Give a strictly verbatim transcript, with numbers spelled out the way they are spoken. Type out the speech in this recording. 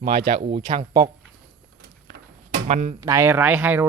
มาจากอู่ช่างป๊อก มันไดไรไฮโดร